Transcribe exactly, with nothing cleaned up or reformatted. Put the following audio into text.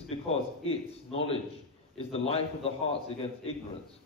Because it, knowledge, is the life of the hearts against ignorance.